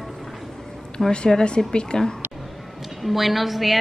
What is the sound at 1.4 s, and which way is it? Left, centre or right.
Speech, left.